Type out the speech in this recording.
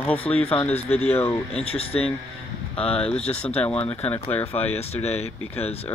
Hopefully you found this video interesting. It was just something I wanted to kind of clarify yesterday because,